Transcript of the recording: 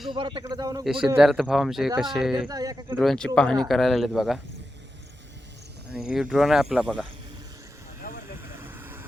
हे सिद्धार्थ भाऊ आमचे कसे ड्रोनची पाहणी करायला आलेत बघा. आणि ही ड्रोन आहे आपला बघा.